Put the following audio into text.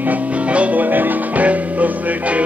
Todo en el intento se quedó.